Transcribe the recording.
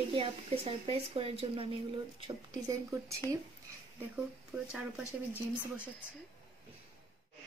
আপুকে সারপ্রাইজ করার জন্য আমি এগুলো সব ডিজাইন করছি। দেখো পুরো চারপাশে আমি জেমস বসাচ্ছি।